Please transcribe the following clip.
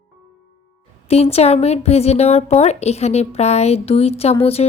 3-4 minute ভেজে নেওয়ার পর এখানে প্রায় 2 চামচের